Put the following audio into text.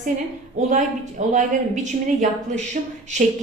Senin olayların biçimine yaklaşım şekli.